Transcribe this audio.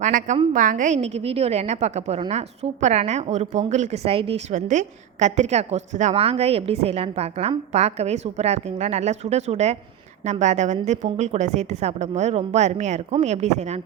வணக்கம். வாங்க, இன்றைக்கி வீடியோவில் என்ன பார்க்க போகிறோன்னா, சூப்பரான ஒரு பொங்கலுக்கு சைட் டிஷ் வந்து கத்திரிக்காய் கொஸ்து தான். வாங்க எப்படி செய்யலான்னு பார்க்கலாம். பார்க்கவே சூப்பராக இருக்குங்களா? நல்லா சுட சுட நம்ம அதை வந்து பொங்கல் கூட சேர்த்து சாப்பிடும்போது ரொம்ப அருமையாக இருக்கும். எப்படி செய்யலான்னு.